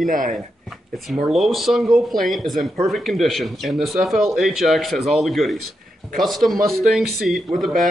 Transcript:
Its Merlot Sungold paint is in perfect condition, and this FLHX has all the goodies. Custom Mustang seat with a back.